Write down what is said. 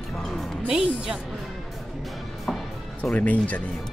メインじゃん。それメインじゃねえよ。